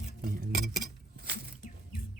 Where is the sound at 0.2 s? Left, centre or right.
Right.